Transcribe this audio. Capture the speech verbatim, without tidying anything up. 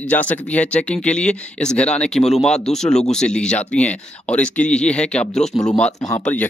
जा सकती है चेकिंग के लिए। इस घराने की मालूमात दूसरे लोगों से ली जाती हैं और इसके लिए ये है कि आप दुरुस्त मालूमात वहाँ पर।